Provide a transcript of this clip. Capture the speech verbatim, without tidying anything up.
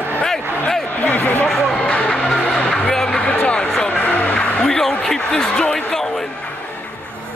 Hey, hey, we having a good time, so we gonna keep this joint going.